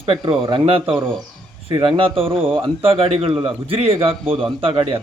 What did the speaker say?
Inspector Ranganath ಅವರು, ಶ್ರೀ ರಂಗನಾಥ್ ಅವರು ಅಂಥ ಗಾಡಿಗಳೆಲ್ಲ ಗುಜರಿಗೆ ಹಾಕ್ಬೋದು ಅಂಥ ಗಾಡಿ.